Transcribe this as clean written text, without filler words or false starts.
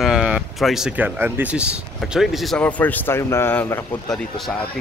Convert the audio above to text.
Tricycle. And this is our first time na nakapunta dito sa ating